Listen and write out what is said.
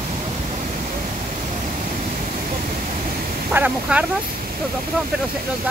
Para mojarnos, los vamos a, pero los